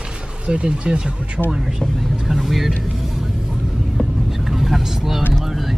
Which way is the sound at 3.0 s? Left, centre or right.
Centre.